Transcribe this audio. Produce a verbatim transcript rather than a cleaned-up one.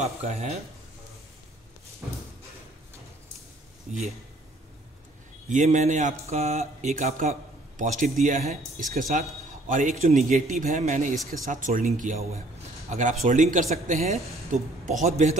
आपका है ये ये मैंने आपका एक आपका पॉजिटिव दिया है इसके साथ, और एक जो निगेटिव है मैंने इसके साथ सोल्डिंग किया हुआ है। अगर आप सोल्डिंग कर सकते हैं तो बहुत बेहतर।